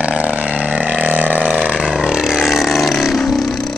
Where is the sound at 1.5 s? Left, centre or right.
Centre.